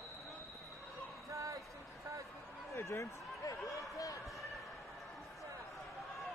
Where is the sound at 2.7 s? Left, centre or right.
Left.